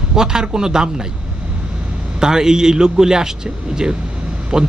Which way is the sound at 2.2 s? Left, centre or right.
Right.